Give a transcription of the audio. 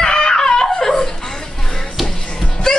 They